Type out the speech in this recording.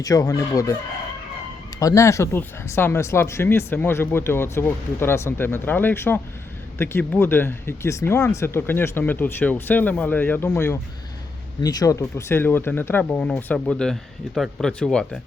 Нічого не буде. Одне, що тут саме слабше місце може бути оце 1,5 см. Але якщо такі буде якісь нюанси, то, звісно, ми тут ще усилимо, але я думаю, нічого тут усилювати не треба, воно все буде і так працювати.